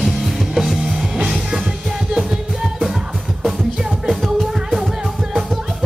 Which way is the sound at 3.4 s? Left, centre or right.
Centre.